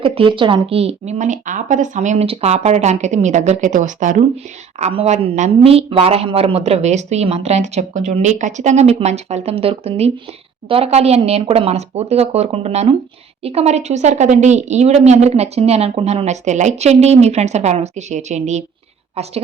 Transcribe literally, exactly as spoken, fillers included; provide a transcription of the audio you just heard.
తీర్చడానికి, మిమ్మల్ని ఆపద సమయం నుంచి కాపాడడానికి అయితే మీ దగ్గరికి అయితే వస్తారు. అమ్మవారిని నమ్మి వారాహి అమ్మవారి ముద్ర వేస్తూ ఈ మంత్రాన్ని అయితే చెప్పుకొని చూడండి. ఖచ్చితంగా మీకు మంచి ఫలితం దొరుకుతుంది. దొరకాలి అని నేను కూడా మనస్ఫూర్తిగా కోరుకుంటున్నాను. ఇక మరి చూసారు కదండి, ఈ వీడియో మీ అందరికీ నచ్చింది అని అనుకుంటున్నాను. నచ్చితే లైక్ చేయండి, మీ ఫ్రెండ్స్ అండ్ ఫ్యామిలీస్కి షేర్ చేయండి. ఫస్ట్.